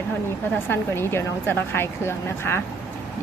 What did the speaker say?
เท่านี้เพราะถ้าสั้นกว่านี้เดี๋ยวน้องจะระคายเคืองนะคะ